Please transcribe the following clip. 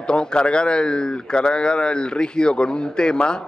Cargar el rígido con un tema.